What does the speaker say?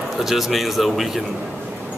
It just means that we can.